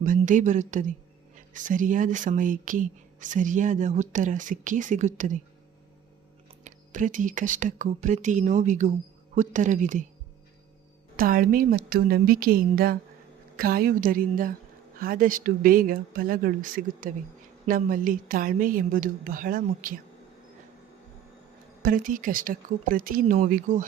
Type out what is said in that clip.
ಬಂದೇ ಬರುತ್ತದೆ. ಸರಿಯಾದ ಸಮಯಕ್ಕೆ ಸರಿಯಾದ ಉತ್ತರ ಸಿಕ್ಕೇ ಸಿಗುತ್ತದೆ. ಪ್ರತಿ ಕಷ್ಟಕ್ಕೂ, ಪ್ರತಿ ನೋವಿಗೂ ಉತ್ತರವಿದೆ. ತಾಳ್ಮೆ ಮತ್ತು ನಂಬಿಕೆಯಿಂದ ಕಾಯುವುದರಿಂದ ಆದಷ್ಟು ಬೇಗ ಫಲಗಳು ಸಿಗುತ್ತವೆ. ನಮ್ಮಲ್ಲಿ ತಾಳ್ಮೆ ಎಂಬುದು ಬಹಳ ಮುಖ್ಯ. ಪ್ರತಿ ಕಷ್ಟಕ್ಕೂ, ಪ್ರತಿ ನೋವಿಗೂ.